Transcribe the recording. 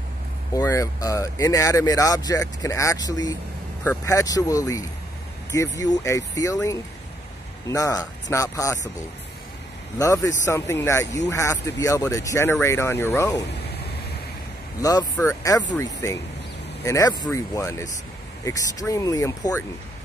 or an inanimate object can actually perpetually give you a feeling? Nah, it's not possible. Love is something that you have to be able to generate on your own. Love for everything and everyone is extremely important.